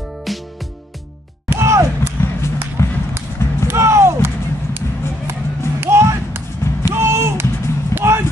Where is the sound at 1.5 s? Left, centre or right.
Right.